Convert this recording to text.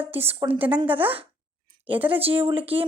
తీసుకొని తినం కదా. ఇతర జీవులకి.